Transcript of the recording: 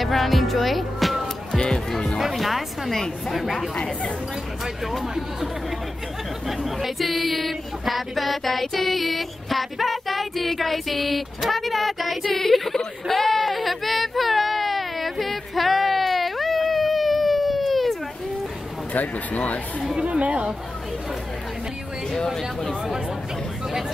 Everyone enjoy? Yeah, it's really nice. Very nice, honey. Very nice. To you, happy birthday to you, happy birthday dear Gracie, happy birthday to you. Hey, hip hip hooray, hip hip hooray, woo! Cake looks nice. Look at her mouth.